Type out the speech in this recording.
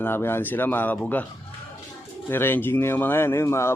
Hanapin natin sila mga kabuga. Ranging na yung mga yan, mga.